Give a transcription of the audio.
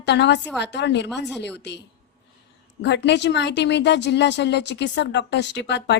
तणावाचे वातावरण निर्माण झाले होते. घटनेची माहिती मिळताच जिल्हा शल्य चिकित्सक डॉक्टर श्रीपाद पाटील.